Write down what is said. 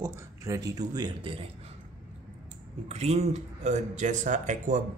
Ready to where they रहे हैं। Green जैसा एक्वा।